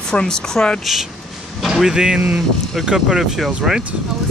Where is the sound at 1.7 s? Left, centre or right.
Centre.